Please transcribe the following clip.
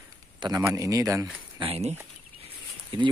tanaman ini. Dan nah ini.